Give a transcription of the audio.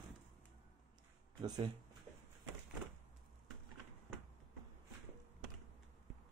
You see?